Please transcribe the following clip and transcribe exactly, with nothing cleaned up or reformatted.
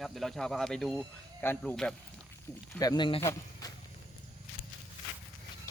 ครับเดี๋ยวเราจะพาไปดูการปลูกแบบ แบบหนึ่งนะครับ